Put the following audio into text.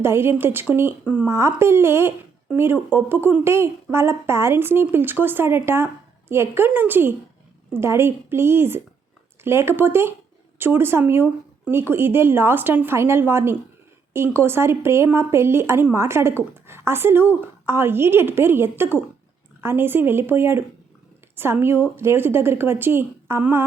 ధైర్యం తెచ్చుకుని, మా పెళ్ళే మీరు ఒప్పుకుంటే వాళ్ళ పేరెంట్స్ని పిలుచుకొస్తాడట. ఎక్కడి నుంచి? Daddy please. లేకపోతే చూడు సంయు, నీకు ఇదే last and final warning. ఇంకోసారి ప్రేమ పెళ్ళి అని మాట్లాడకు, అసలు ఆ ఈడియట్ పేరు ఎత్తకు అనేసి వెళ్ళిపోయాడు. సంయు రేవతి దగ్గరికి వచ్చి, అమ్మ.